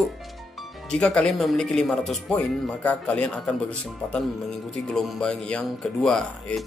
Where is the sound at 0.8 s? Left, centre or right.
Centre.